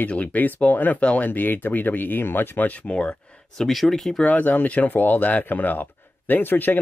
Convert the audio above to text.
Major League Baseball, NFL, NBA, WWE, much, much more. So be sure to keep your eyes on the channel for all that coming up. Thanks for checking